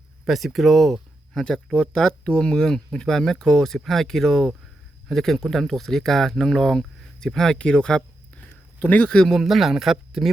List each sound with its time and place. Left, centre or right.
0.3 s speech: centre
1.7 s speech: centre
8.4 s a sound: left
9.3 s speech: centre